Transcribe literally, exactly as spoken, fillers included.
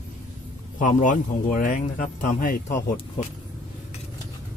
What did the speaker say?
ความร้อนของหัวแรงนะครับทำให้ท่อหดหด